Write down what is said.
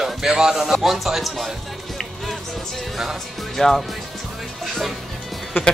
Wer war danach? One Side Smile. Ja. Ja.